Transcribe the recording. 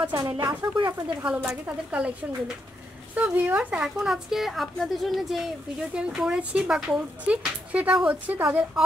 চ্যানেলে। আশা করি আপনাদের ভালো লাগে তাদের কালেকশনগুলো। তো ভিউয়ার্স, এখন আজকে আপনাদের জন্য যে ভিডিওটি আমি করেছি বা করছি সেটা হচ্ছে তাদের।